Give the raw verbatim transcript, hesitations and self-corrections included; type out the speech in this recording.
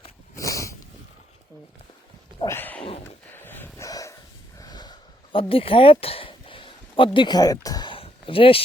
অর্ধেক খায়েত অর্ধেক খায়েত রেশ।